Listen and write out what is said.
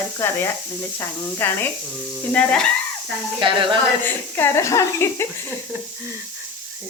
അറിയാം, നിന്റെ ചങ്കാണ്. പിന്നെ ആരാ? കരളാണ്. കരളാണ്.